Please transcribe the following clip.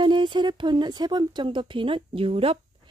1년에 세 번 정도 피는 유럽.